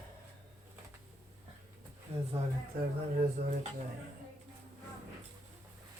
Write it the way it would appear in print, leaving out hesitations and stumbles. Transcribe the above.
Rezaletlerden rezalet yani.